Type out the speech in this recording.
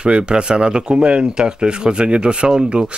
praca na dokumentach, to jest chodzenie do sądu.